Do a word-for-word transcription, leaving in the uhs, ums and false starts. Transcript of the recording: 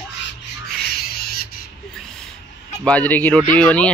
बाजरे की रोटी भी बनी है।